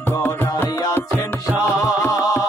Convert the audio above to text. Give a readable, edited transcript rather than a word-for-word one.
গড়াইয়াছেন।